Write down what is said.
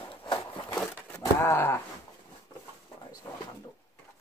Ah! Right, it's got a handle.